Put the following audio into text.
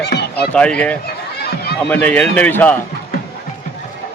ಆ ತಾಯಿಗೆ. ಆಮೇಲೆ ಎರಡನೇ ವಿಷಯ.